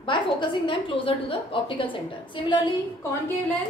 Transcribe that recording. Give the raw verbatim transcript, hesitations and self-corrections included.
by focusing them closer to the optical center. Similarly, concave lens.